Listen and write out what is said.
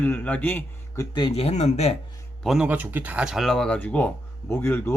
날이 그때 이제 했는데 번호가 좋게 다 잘 나와가지고 목요일도.